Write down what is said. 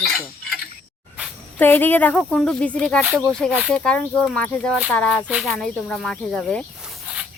তো এইদিকে দেখো কুন্ডু বিচলি কাটতে বসে গেছে, কারণ কি ওর মাঠে যাওয়ার তাড়া আছে, জানোই তোমরা মাঠে যাবে।